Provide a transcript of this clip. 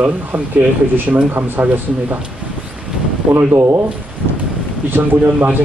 함께 해주시면 감사하겠습니다. 오늘도 2009년 마지막